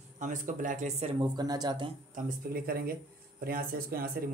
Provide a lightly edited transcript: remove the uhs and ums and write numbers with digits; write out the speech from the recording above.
हम इसको black list से रिमूव करना चाहते हैं तो हम इस पर क्लिक करेंगे और यहाँ से इसको यहाँ से रिमूव।